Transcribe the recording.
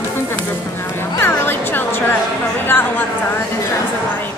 I think I'm good for now, yeah. A really chill trip, but we got a lot done in terms of like